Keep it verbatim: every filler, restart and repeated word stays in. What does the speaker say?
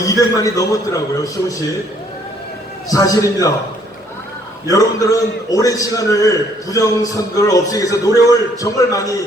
이백만이 넘었더라고요, 쇼시. 사실입니다. 여러분들은 오랜 시간을 부정선거를 없애기 위해서 노력을 정말 많이.